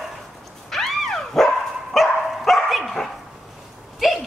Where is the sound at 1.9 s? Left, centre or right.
Centre.